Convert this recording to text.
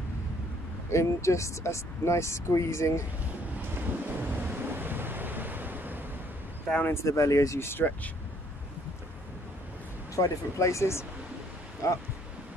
In just a nice squeezing down into the belly as you stretch. Try different places. Up.